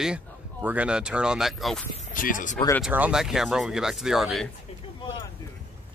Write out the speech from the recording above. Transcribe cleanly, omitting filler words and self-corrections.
We're gonna turn on that, oh, Jesus. We're gonna turn on that camera when we get back to the RV. Come on, dude.